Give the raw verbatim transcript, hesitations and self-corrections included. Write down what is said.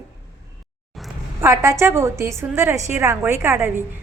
पाटाच्या भोवती सुंदर अशी रांगोळी काढावी.